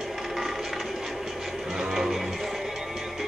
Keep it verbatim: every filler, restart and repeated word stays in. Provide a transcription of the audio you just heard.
Um.